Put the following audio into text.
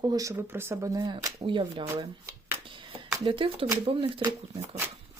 Що ви про себе не уявляли. Для тих, хто в любовних трикутниках.